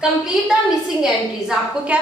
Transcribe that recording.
Complete the missing entries. आपको क्या